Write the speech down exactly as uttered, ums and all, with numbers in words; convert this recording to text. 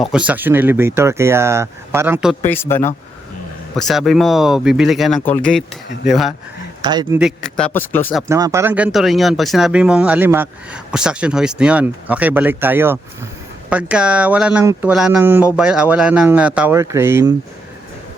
Construction elevator, kaya parang toothpaste ba, no? Pag sabi mo, bibili ka ng Colgate, di ba? Kahit hindi, tapos close up naman. Parang ganito rin yun. Pag sinabi mong Alimak, construction hoist na yun. Okay, balik tayo. Pagka wala nang wala nang mobile, ah, wala nang ah, tower crane,